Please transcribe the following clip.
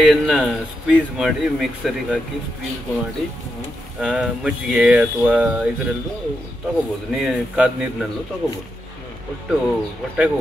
Squeeze ಮಾಡಿ ಮಿಕ್ಸರಿಗೆ ಹಾಕಿ squeeze ಮಾಡಿ ಮಜ್ಜಿಗೆ ಅಥವಾ ಇದರಲ್ಲೂ ತಗೋಬೋದು, ಕಾದ ನೀರಿನಲ್ಲೂ ತಗೋಬೋದು. ಒಟ್ಟು ಹೊಟ್ಟೆಗೂ.